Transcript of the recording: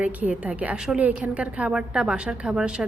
খেয়ে থাকে। আসলে এখানকার খাবারটা বাসার খাবারের সাথে।